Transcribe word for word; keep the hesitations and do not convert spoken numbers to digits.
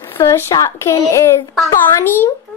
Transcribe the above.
First Shopkin is Bonnie.